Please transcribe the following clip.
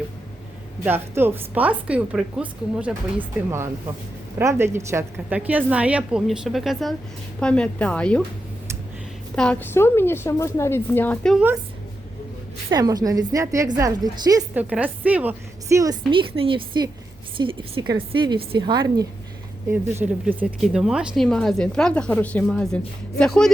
Да, хто з паскою в прикуску може поїсти манго. Правда, дівчатка? Так, я знаю, я пам'ятаю, що ви казали. Пам'ятаю. Так, що мені ще можна відзняти у вас? Все можна відзняти, як завжди, чисто, красиво, всі усміхнені, всі, всі, всі красиві, всі гарні. Я дуже люблю цей такий домашній магазин. Правда, хороший магазин? Заходить.